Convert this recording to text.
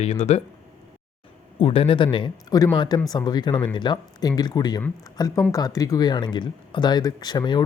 കഴിയുന്നത്. ഉടനെ തന്നെ ഒരു മാറ്റം സംഭവിക്കണമെന്നില്ല. എങ്കിൽ കൂടിയും അല്പം കാത്തിരിക്കുകയാണെങ്കിൽ, അതായത് ക്ഷമയോട്.